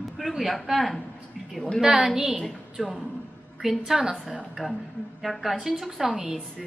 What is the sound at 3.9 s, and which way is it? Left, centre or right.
A woman's voice, centre.